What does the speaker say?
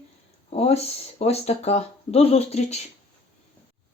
Ось така. До зустрічі!